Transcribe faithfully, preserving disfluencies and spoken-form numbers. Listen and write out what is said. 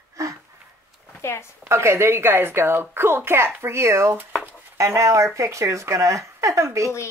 Yes. Okay, there you guys go. Cool cat for you. And now our picture is gonna be.